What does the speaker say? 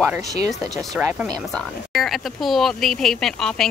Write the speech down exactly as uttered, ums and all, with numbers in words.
Water shoes that just arrived from Amazon. Here at the pool, the pavement often